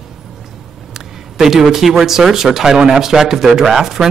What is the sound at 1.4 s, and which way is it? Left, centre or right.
A man's voice, centre.